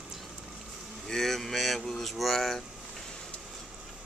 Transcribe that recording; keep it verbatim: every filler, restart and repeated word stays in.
Yeah, man, we was riding.